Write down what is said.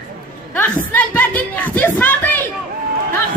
خصنا البديل الاقتصادي.